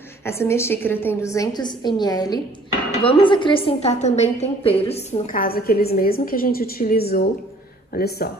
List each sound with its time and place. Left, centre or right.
0.2 s a woman's voice: centre; by 8.3 s left